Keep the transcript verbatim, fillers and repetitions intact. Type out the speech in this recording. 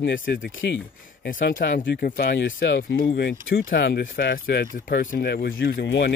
Is the key. And sometimes you can find yourself moving two times as faster as the person that was using one.